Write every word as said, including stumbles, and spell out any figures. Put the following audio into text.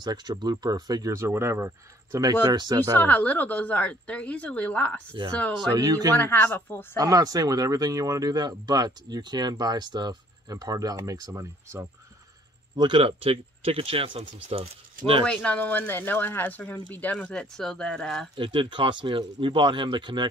Extra blooper figures or whatever to make their set Well, you saw better. how little those are. They're easily lost. Yeah. So you So, I mean, you want to can, have a full set. I'm not saying with everything you want to do that, but you can buy stuff and part it out and make some money. So look it up. Take, take a chance on some stuff. Next, We're waiting on the one that Noah has for him to be done with it so that, uh... it did cost me, we bought him the K'NEX.